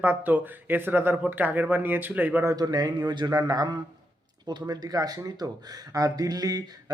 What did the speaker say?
পারতো। এস রাদারফোর্ডকে আগেরবার নিয়েছিল, এইবার হয়তো নেয়নি, ওই জন্য নাম প্রথমের দিকে আসেনি তো। আর দিল্লি